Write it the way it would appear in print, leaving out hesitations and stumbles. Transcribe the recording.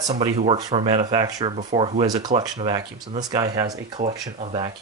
Somebody who works for a manufacturer before who has a collection of vacuums, and this guy has a collection of vacuums.